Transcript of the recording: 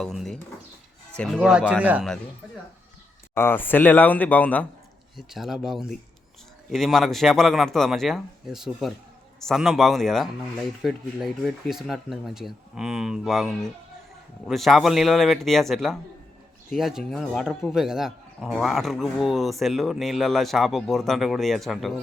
బాగుంది. సెల్ కూడా బాగానే ఉన్నది. సెల్ ఎలా ఉంది? బాగుందా? ఇది చాలా బాగుంది. ఇది మనకు చేపలకు నడుతుందా మంచిగా? ఇది సూపర్. సన్నం బాగుంది కదా? సన్నం light weight piece ఉన్నట్టున్నది మంచిగా. బాగుంది. ఇప్పుడు చేపలు నీళ్ళలో పెట్టి తీయచ్చు ఎట్లా? తీయచ్చు, ఇంకేమైనా వాటర్ ప్రూఫే కదా. వాటర్ సెల్లు నీళ్ళల్లో చేప బొరుతుంటే కూడా తీయచ్చు అంటారు.